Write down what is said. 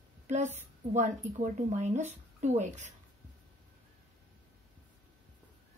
Plus 1 equal to minus 2x.